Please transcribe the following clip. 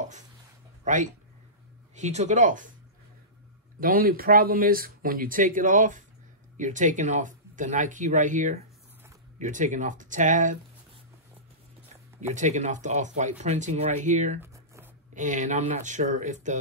Off, right? He took it off. The only problem is when you take it off, you're taking off the Nike right here. You're taking off the tab. You're taking off the Off-White printing right here. And I'm not sure if the